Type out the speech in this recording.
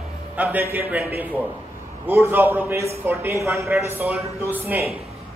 अब देखिए 24, goods of rupees 1400 sold to Smith.